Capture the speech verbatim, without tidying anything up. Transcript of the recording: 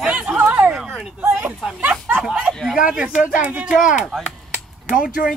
It's hard. You got this. Third time's a charm. Don't drink.